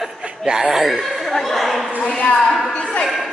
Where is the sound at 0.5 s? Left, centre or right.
Centre.